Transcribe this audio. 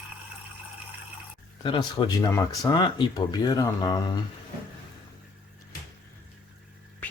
Teraz chodzi na maksa i pobiera nam.